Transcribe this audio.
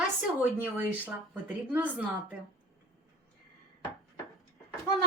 Сьогодні вийшла, потрібно знати. Вона